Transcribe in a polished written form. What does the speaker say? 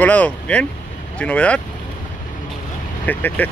Colado, ¿bien? ¿Sin novedad?